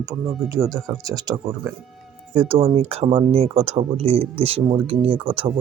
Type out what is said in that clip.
সম্পূর্ণ ভিডিও দেখার চেষ্টা করবেন। যেহেতু আমি খামার নিয়ে কথা বলি, দেশি মুরগি নিয়ে কথা বলি।